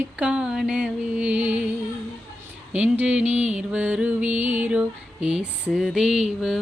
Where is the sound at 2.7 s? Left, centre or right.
Right.